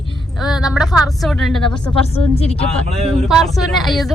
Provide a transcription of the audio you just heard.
നമ്മുടെ ഫർസ് ഇവിടെ ഉണ്ട്. ഫർസു ചിരിക്കും. ഫർസുവിനെ അയ്യോ, ഇത്.